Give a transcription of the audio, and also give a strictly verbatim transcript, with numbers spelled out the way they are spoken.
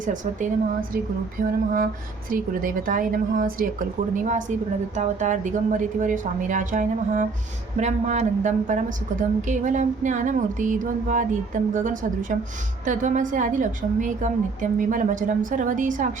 सरस्वते नमः. श्री गुरुभ्यो नमः. श्री कुलदैवताय नमः. श्री अक्कलकोट निवासी पूर्णदत्तावतार दिगंबर यतिवर्य स्वामी राजाय नमः. ब्रह्मानंदं परमसुखदं केवलं ज्ञानमूर्ती द्वन्द्वातीतं गगनसदृशं तत्त्वमस्यादिलक्ष्यम् एकं नित्यं विमलमचलं सर्वधी साक्षी.